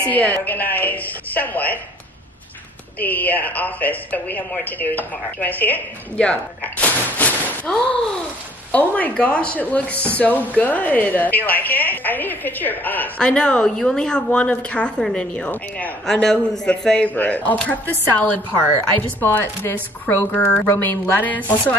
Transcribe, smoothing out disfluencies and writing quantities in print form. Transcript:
See it. Organize somewhat the office, but we have more to do tomorrow. Do you want to see it? Yeah. Okay. Oh my gosh, it looks so good. Do you like it? I need a picture of us. I know, you only have one of Catherine and you. I know. I know who's the favorite. I'll prep the salad part. I just bought this Kroger romaine lettuce. Also,